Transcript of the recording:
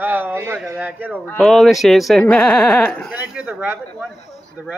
Oh, look at that. Get over here. All the sheep say meh. Can I do the rabbit one? The rabbit.